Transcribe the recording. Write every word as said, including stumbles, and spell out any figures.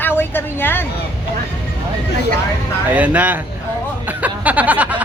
Away kami niyan. Ayan na. Oo.